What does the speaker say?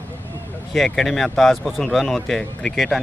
ही academy आता आजपासून run होते क्रिकेट आणि.